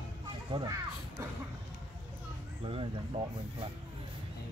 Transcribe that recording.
គាត់លើយ៉ាងដកវិញខ្លះ។